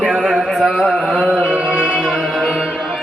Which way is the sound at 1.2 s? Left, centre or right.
Centre.